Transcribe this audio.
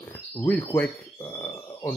real quick on.